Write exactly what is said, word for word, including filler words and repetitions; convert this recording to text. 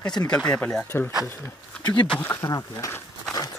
कैसे निकलते हैं पहले यार। चलो चलो चलो, क्योंकि बहुत खतरनाक है यार।